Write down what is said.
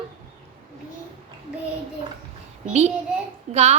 B beheaded. B. Beheaded.